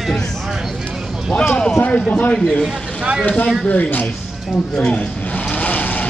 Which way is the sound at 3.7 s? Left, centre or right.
Left.